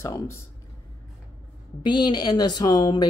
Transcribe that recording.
Homes. Being in this home